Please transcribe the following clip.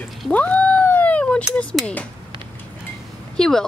Why won't you miss me? He will.